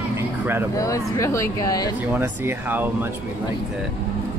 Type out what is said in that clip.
Incredible. It was really good. If you want to see how much we liked it,